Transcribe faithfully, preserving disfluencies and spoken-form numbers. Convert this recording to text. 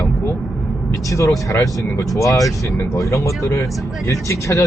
않고 미치도록 잘할 수 있는 거, 좋아할 수 있는 거, 이런 것들을 일찍 찾아.